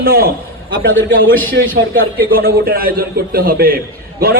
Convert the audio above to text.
আপনাদেরকে অবশ্যই সরকারকে গণভোটের আয়োজন করতে হবে।